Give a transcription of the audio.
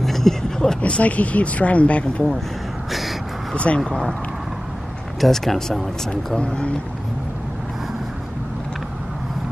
It's like he keeps driving back and forth. The same car. It does kind of sound like the same car. Mm-hmm.